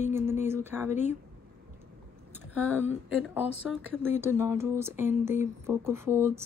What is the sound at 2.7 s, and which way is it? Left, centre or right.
Speech, centre.